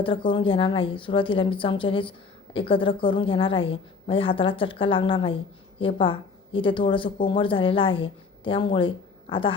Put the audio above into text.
एकत्र करून घेणार नाही. सुरुवातीला मी चमच्यानेच एकत्र करून घेणार आहे, म्हणजे हाताला चटका लागणार नाही. हे पहा, इथे थोडंसं कोमट झालेलं आहे, त्यामुळे आता.